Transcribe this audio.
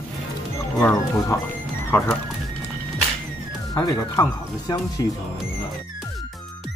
味儿不错，好吃。它这个炭烤的香气挺浓的。